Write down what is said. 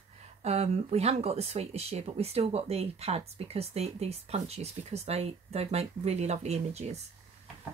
We haven't got the suite this year, but we still got the pads because these punches, because they make really lovely images.